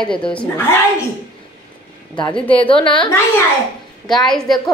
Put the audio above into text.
दे दो इसमें। आया ही नहीं। दादी दे दो ना। नहीं आए। गाइस देखो।